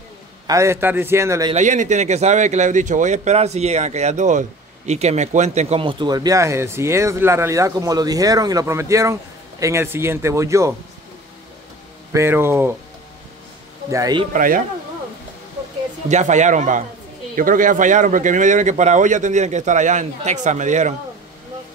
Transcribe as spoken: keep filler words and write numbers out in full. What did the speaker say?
Ha de estar diciéndole, y la Jenny tiene que saber que le he dicho, voy a esperar si llegan aquellas dos y que me cuenten cómo estuvo el viaje. Si es la realidad como lo dijeron y lo prometieron, en el siguiente voy yo. Pero de ahí para allá ya fallaron, va. Yo creo que ya fallaron porque a mí me dijeron que para hoy ya tendrían que estar allá en Texas, me dijeron.